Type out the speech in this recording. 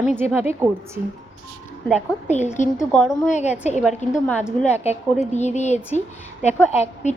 আমি যেভাবে করছি। দেখো তেল কিন্তু গরম হয়ে গেছে, এবার কিন্তু মাছগুলো এক এক করে দিয়ে দিয়েছি। দেখো এক পিঠ।